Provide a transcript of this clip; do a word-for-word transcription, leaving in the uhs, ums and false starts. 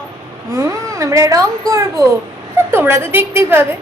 হুম, আমরা রং করব, তোমরা তো দেখতেই পাবে।